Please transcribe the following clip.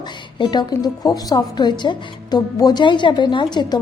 এটাও কিন্তু খুব সফট হয়েছে, তো বোঝাই যাবে না যে।